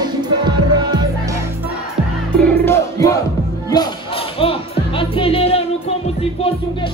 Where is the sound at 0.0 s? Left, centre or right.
Centre.